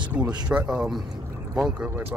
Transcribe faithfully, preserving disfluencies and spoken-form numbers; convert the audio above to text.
School of Stri- um, bunker right by.